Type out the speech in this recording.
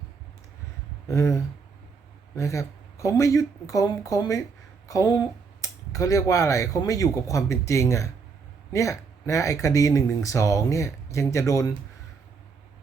เออ นะครับเขาไม่ยุดเขาไม่เขาเรียกว่าอะไรเขาไม่อยู่กับความเป็นจริงอ่ะ เนี่ยนะไอ้คดี112เนี่ยยังจะโดน